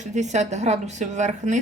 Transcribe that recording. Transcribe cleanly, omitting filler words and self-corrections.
60 градусів вверх-вниз.